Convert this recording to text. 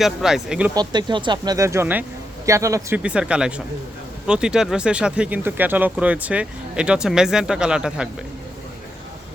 Price এগুলো প্রত্যেকটা হচ্ছে আপনাদের জন্য ক্যাটালগ থ্রি পিসের কালেকশন। প্রতিটা ড্রেসের সাথেই কিন্তু ক্যাটালগ রয়েছে। এটা হচ্ছে মেজেন্টা কালারটা থাকবে।